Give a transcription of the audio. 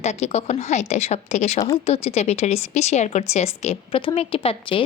তা কি কখন হয়? তাই সব থেকে সহজ দুধ চিতই পিঠার রেসিপি শেয়ার করছি আজকে। প্রথমে একটি পাত্রে